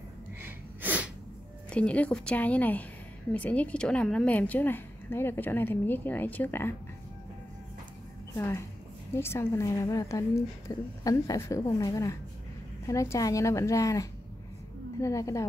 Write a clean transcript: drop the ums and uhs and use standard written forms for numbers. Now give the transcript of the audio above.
Thì những cái cục chai như này mình sẽ nhích cái chỗ nào mà nó mềm trước này, lấy được cái chỗ này thì mình nhích cái này trước đã. Rồi nhích xong phần này là bắt đầu ta thử ấn phải thử vùng này coi nào, thấy nó chai nhưng nó vẫn ra này, thấy nó ra cái đầu.